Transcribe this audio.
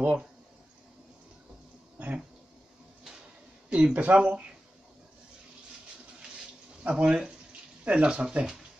Y empezamos a poner en la sartén.